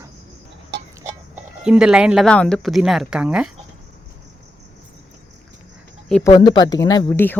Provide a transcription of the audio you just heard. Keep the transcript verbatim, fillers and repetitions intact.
இந்த லைனில் தான் வந்து புதினா இருக்காங்க. இப்போ வந்து பார்த்திங்கன்னா விடிக.